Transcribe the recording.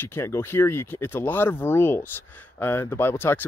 You can't go here. It's a lot of rules. The Bible talks